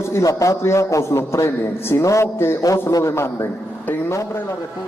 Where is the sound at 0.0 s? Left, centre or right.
Left.